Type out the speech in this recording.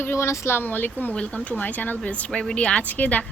Everyone, আসসালামু আলাইকুম, welcome to my channel Best by BD. আজকে।